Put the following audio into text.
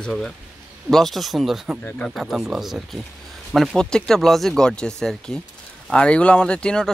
হবে। ব্লাউজটা সুন্দর, কাতান ব্লাউজ আর কি, মানে প্রত্যেকটা ব্লাউজই গর্জিয়াস আর কি। আর এগুলো আমাদের তিনোটা।